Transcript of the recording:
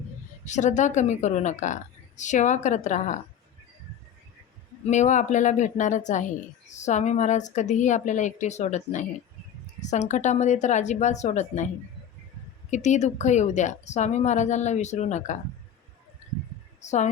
श्रद्धा कमी करू नका, सेवा करत राहा. मेवा आपल्याला भेटणारच आहे. स्वामी महाराज कधीही आपल्याला एकटे सोडत नाही. संकटामध्ये तर अजिबात सोडत नाही. कितीही दुःख येऊ द्या, स्वामी महाराजांना विसरू नका. स्वामी.